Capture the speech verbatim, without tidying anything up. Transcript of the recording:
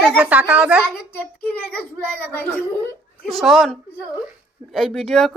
যে টাকা হবে। আগে টেপ কিনে এটা ঝুলাই লাগাই। শোন, এই ভিডিও।